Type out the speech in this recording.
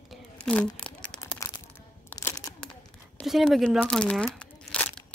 Nih. Terus ini bagian belakangnya.